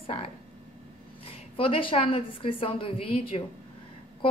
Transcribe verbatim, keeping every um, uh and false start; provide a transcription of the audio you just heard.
Vou deixar na descrição do vídeo.